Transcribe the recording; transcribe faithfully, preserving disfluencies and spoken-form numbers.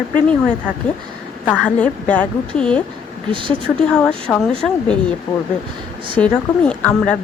প্রেমী হয়ে থাকে, তাহলে ব্যাগ উঠিয়ে গ্রীষ্মের ছুটি হওয়ার সঙ্গে সঙ্গে বেরিয়ে পড়বে। সেরকমই আমরা।